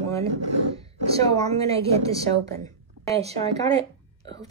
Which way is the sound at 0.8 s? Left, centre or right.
Centre.